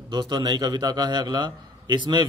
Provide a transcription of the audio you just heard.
दोस्तों नई कविता का है अगला। इसमें।